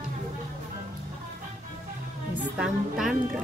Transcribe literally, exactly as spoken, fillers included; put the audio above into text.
Están tan